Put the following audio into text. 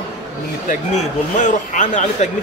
من التجميد والمية يروح عامل عليه تجميد.